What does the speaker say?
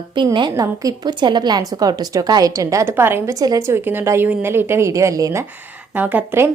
പിന്നെ നമുക്കിപ്പോൾ ചില പ്ലാന്റ്സൊക്കെ out of stock ആയിട്ടുണ്ട്. അത് പറയുമ്പോൾ ചിലർ ചോദിക്കുന്നുണ്ട്, അയ്യോ ഇന്നലെ ഇട്ട വീഡിയോ അല്ലേന്ന്. നമുക്ക് അത്രയും